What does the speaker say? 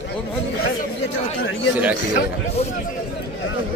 السلعة كي دايرة.